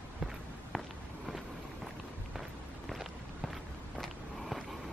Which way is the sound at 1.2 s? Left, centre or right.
Centre.